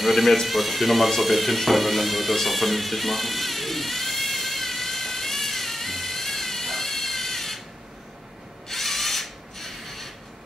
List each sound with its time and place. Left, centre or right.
0.0 s music: centre
8.6 s rub: centre